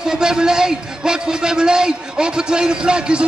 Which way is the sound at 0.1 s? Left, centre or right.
Centre.